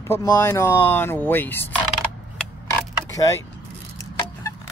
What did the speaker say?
Put mine on waste. Okay.